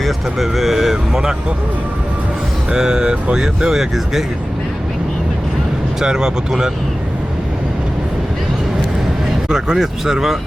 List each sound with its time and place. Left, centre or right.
0.0 s speech: centre
2.7 s speech: centre
6.0 s speech: centre
9.5 s speech: centre